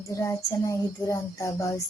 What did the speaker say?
ಚೆನ್ನಾಗಿದ್ದೀರಾ ಅಂತ ಭಾವಿಸ್ತೀನಿ.